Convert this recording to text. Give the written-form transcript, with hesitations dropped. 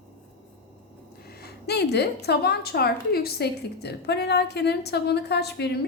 Neydi? Taban çarpı yüksekliktir. Paralel kenarın tabanı kaç birimmiş?